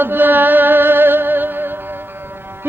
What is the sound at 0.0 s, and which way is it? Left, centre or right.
Music, right.